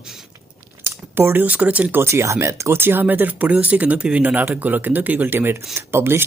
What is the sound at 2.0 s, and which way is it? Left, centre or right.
Speech, right.